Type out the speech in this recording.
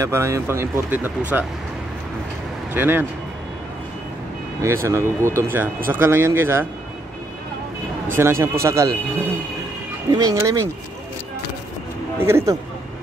Parang yung pang-imported na pusa. So yan na yan. Okay, guys, so nagugutom siya. Pusakal lang yan guys ha. Isa lang siyang pusakal. Liming, liming. Halika rito.